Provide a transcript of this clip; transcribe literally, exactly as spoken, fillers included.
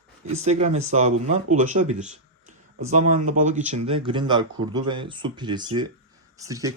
Instagram hesabımdan ulaşabilir. Zamanında balık içinde grindal kurdu ve su piresi, sirke.